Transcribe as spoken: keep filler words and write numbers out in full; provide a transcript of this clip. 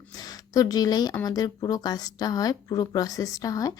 তো ড্রিলেই আমাদের পুরো কাজটা হয়, পুরো প্রসেসটা হয়।